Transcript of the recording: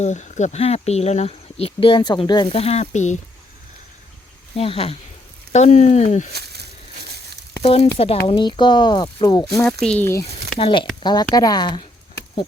เกือบ5 ปีแล้วเนาะอีกเดือน2 เดือนก็5 ปี เนี่ยค่ะ ต้นสะเดานี้ก็ปลูกเมื่อปีนั่นแหละ กรกฎา